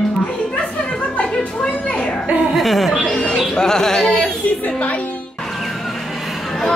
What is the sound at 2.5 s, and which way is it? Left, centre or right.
Chuckle, centre.